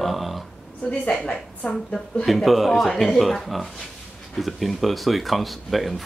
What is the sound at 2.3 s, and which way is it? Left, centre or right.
Speech, centre.